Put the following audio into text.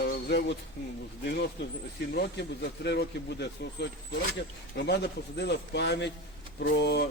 Вже от 97 років, за 3 роки буде 100 років, громада посадила в пам'ять про.